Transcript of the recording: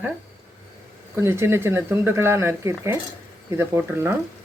கொஞ்சம் சின்ன சின்ன துண்டுகளாக நறுக்கியிருக்கேன், இதை போட்டுடலாம்.